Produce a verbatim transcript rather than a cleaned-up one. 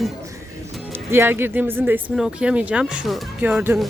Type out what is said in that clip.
Diğer girdiğimizin de ismini okuyamayacağım. Şu gördüğünüz.